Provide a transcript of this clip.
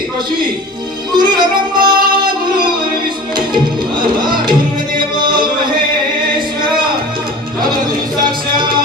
कशी? गुरुर्ब्रह्मा गुरुर्विष्णू गुरुर्देव महेश्वर, गुरु साक्षात.